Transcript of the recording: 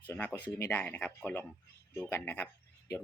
ส่วนมากก็ซื้อไม่ได้นะครับ ก็ลองดูกันนะครับ